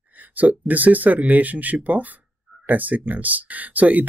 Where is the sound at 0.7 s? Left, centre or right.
Right.